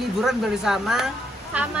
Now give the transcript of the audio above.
Liburan bersama Sama.